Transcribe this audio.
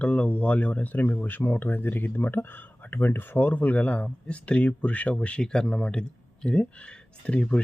వాళ్ళు ఎవరైనా సరే మీకు వశం అవటం అనేది జరిగింది అన్నమాట. అటువంటి పవర్ఫుల్ గల స్త్రీ పురుష వశీకరణ అన్నమాట. ఇది స్త్రీ పురుష.